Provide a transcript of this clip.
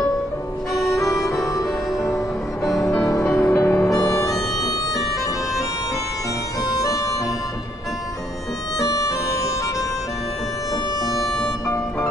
(no speech)